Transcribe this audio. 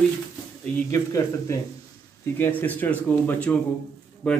ये गिफ्ट कर सकते हैं, ठीक है, सिस्टर्स को, बच्चों को।